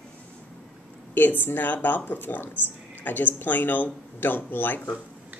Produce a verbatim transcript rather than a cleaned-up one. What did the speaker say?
It's not about performance. I just plain old don't like her.